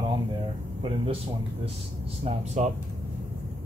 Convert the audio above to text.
On there, but in this one, this snaps up.